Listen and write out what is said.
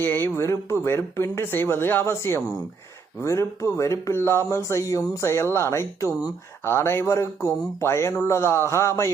விருப்பு வெறுப்பின்றி செய்வது அவசியம். விருப்பு வெறுப்பில்லாமல் செய்யும் செயல் அனைத்தும் அனைவருக்கும் பயனுள்ளதாக அமையும்.